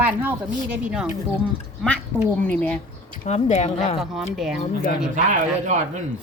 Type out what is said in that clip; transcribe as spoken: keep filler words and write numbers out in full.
บ้านเฮาก็มีได้พี่น้องตูมมะตูมนี่แหม่ หอมแดงค่ะ แล้วก็หอมแดง หอมแดง ใช่เอายอดมัน